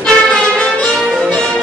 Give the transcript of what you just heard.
(no speech)